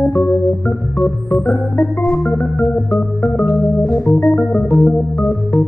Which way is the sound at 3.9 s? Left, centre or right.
Centre.